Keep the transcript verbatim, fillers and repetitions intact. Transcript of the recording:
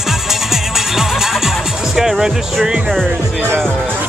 Is this guy registering or is he not?